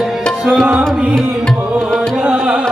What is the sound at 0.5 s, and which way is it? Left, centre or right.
Tabla, centre.